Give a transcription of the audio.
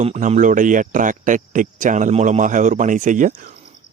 நம்மளுடைய tractor tech channel மூலமாக விற்பனை செய்ய.